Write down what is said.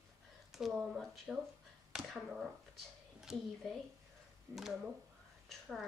Law Module, Camerupt, Eevee, Normal,